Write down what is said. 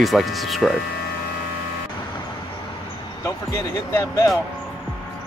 Please like and subscribe. Don't forget to hit that bell.